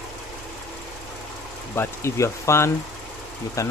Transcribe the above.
But if you're a fan, you can.